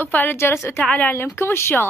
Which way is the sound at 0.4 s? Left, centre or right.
Left.